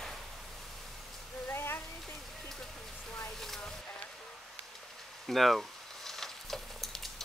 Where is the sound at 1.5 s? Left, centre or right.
Left.